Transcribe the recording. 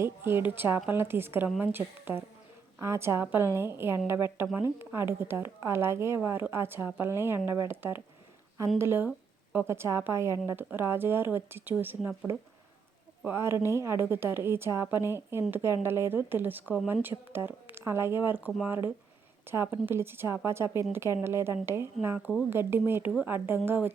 7 చేపలను తీసుకురమ్మని చెప్తారు. ఆ చేపల్ని ఎండబెట్టమని అడుగుతారు. అలాగే వారు ఆ చేపల్ని ఎండబెడతారు. అందులో ఒక చేప ఎండదు. రాజుగారు వచ్చి చూసినప్పుడు వారిని అడుగుతారు, ఈ చేపని ఎందుకు ఎండలేదు తెలుసుకోమని చెప్తారు. అలాగే వారి కుమారుడు చేపను పిలిచి, చేప చేప ఎందుకు ఎండలేదంటే నాకు గడ్డి మేటు అడ్డంగా.